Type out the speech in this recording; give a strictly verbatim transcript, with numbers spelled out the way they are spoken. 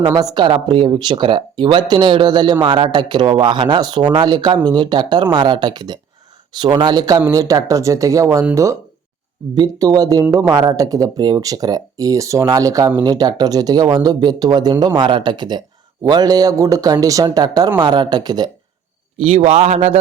ನಮಸ್ಕಾರ ಪ್ರಿಯ ವೀಕ್ಷಕರೇ, ಇವತ್ತಿನ ವಿಡಿಯೋದಲ್ಲಿ ಮಾರಾಟಕ್ಕಿರುವ ವಾಹನ Sonalika mini tractor ಮಾರಾಟಕ್ಕಿದೆ. Sonalika mini tractor ಜೊತೆಗೆ ಒಂದು ಬಿತ್ತುವ ದಿಂಡು ಮಾರಾಟಕ್ಕಿದೆ. ಪ್ರಿಯ ವೀಕ್ಷಕರೇ, ಈ ಸೋನಾಲಿಕಾ ಮಿನಿ ಟ್ರ್ಯಾಕ್ಟರ್ ಜೊತೆಗೆ ಒಂದು ಬಿತ್ತುವ ದಿಂಡು ಮಾರಾಟಕ್ಕಿದೆ. ಒಳ್ಳೆಯ good condition tractor ಮಾರಾಟಕ್ಕಿದೆ. ಈ ವಾಹನದ.